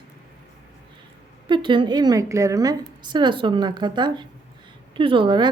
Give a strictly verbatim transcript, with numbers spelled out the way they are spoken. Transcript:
Bütün ilmeklerimi sıra sonuna kadar düz olarak.